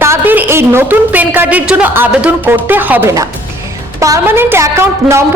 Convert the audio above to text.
তাদের এই নতুন প্যান কার্ডের জন্য আবেদন করতে হবে না। Permanent account number.